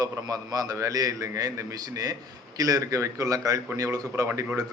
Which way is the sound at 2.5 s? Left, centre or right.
Right.